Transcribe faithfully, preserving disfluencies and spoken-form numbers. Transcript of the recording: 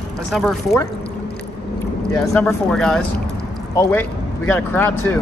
That's number four? Yeah, it's number four, guys. Oh, wait, we got a crab too.